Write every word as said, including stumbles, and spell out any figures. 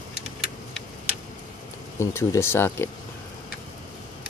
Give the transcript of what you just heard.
Into the socket.